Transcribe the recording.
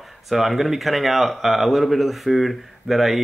So I'm going to be cutting out a little bit of the food that I eat.